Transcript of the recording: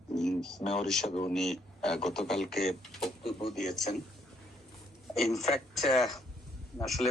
Mayor হিসাবে উনি গতকালকে বক্তব্য দিয়েছেন। ইনফ্যাক্ট আসলে।